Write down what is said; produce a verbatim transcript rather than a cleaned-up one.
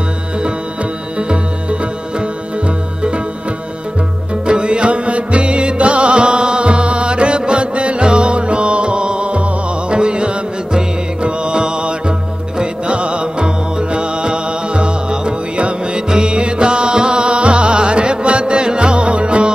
ویم دیدار بدلولو ویم جیګور فدا مولا ویم دیدار بدلولو.